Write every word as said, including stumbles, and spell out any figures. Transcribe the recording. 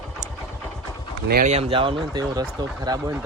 નેળિયામ જવાનું હોય ને તો એવો રસ્તો ખરાબ હોય ને.